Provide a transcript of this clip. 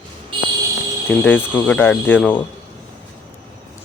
তিনটে স্ক্রুকে টাইট দিয়ে নেবো।